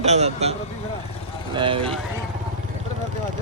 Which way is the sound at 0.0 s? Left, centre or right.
Centre.